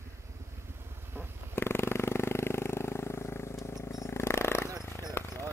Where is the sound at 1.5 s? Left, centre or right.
Left.